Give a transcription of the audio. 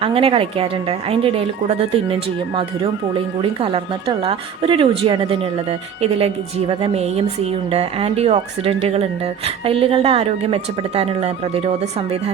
അങ്ങനെ കളിക്കാറുണ്ട്. അതിൻ്റെ ഇടയിൽ കൂടെ അത് തിന്നും ചെയ്യും. മധുരവും പുളിയും കൂടിയും കലർന്നിട്ടുള്ള ഒരു രുചിയാണ് ഇതിനുള്ളത്. ഇതിൽ ജീവകം എയും സിയും ഉണ്ട്, ആൻറ്റി ഓക്സിഡൻറ്റുകളുണ്ട്. എല്ലുകളുടെ ആരോഗ്യം മെച്ചപ്പെടുത്താനുള്ള പ്രതിരോധ സംവിധാനം.